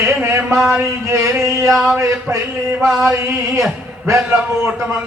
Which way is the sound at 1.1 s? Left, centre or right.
Right.